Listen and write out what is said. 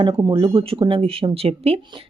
తనకు ముళ్ళు గుచ్చుకున్న విషయం చెప్పి.